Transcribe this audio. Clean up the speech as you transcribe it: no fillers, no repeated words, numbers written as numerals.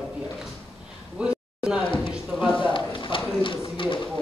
Во-первых. Вы знаете, что вода покрыта сверху.